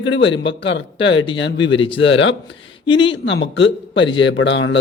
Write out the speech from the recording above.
വരുമ്പോൾ കറക്റ്റായിട്ട് ഞാൻ വിവരിച്ചു തരാം. ഇനി നമുക്ക് പരിചയപ്പെടാനുള്ളത്.